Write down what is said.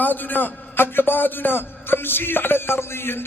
അക്ബാദുന തംശി അലൽ അർളി. എന്റെ